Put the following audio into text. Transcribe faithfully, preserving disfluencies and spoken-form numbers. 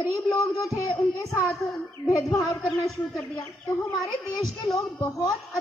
गरीब लोग जो थे उनके साथ भेदभाव करना शुरू कर दिया। तो हमारे देश के लोग बहुत।